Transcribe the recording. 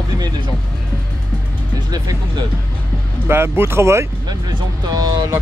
Abîmé les jantes. Et je l'ai fait comme neuf. Ben, beau travail. Même les jantes à la